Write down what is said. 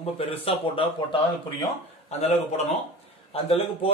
ரொம்ப பெருசா போட்டாதான் புரியும். அந்த அளவுக்கு போடணும். அந்த அளவுக்கு.